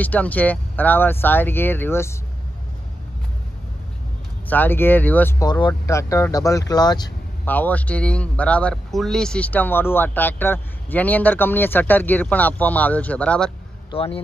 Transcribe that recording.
System છે, બરાબર. Side gear, reverse, side gear, reverse forward tractor, double clutch, power steering, બરાબર. Fully સિસ્ટમવાળું આ tractor, જેની અંદર કંપનીએ શટર ગિયર પણ આપવામાં આવ્યો છે, બરાબર. તો આની